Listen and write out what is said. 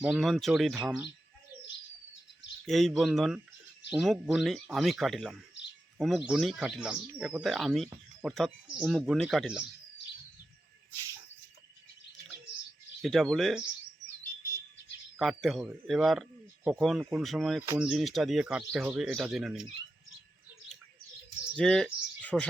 বন্ধনচড়ি ধাম, এই বন্ধন অমুক গুণী আমি কাটিলাম, অমুক গুণী কাটিলাম, একথায় আমি অর্থাৎ অমুক গুণী কাটিলাম, এটা বলে কাটতে হবে। এবার কখন কোন সময় কোন জিনিসটা দিয়ে কাটতে হবে এটা জেনে নিন। যে শশা।